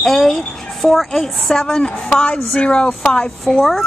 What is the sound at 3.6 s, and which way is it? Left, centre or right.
Speech, centre.